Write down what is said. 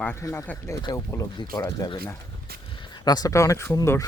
মাঠে না থাকলে এটা উপলব্ধি করা যাবে না। রাস্তাটা অনেক সুন্দর।